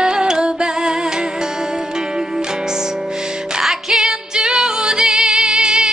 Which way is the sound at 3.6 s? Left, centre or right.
Centre.